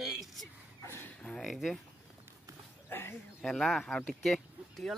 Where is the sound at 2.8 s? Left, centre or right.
Left.